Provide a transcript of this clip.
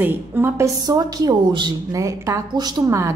Uma pessoa que hoje, né, está acostumada